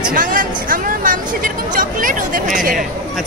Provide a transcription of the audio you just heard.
বাংলা আমরা মানুষের যেরকম চকলেট, ওদের হচ্ছে এরকম।